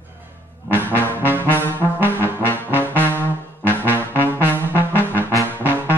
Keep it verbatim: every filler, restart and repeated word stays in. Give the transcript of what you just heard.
(no speech)